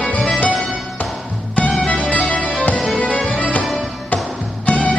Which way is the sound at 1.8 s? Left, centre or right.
Left.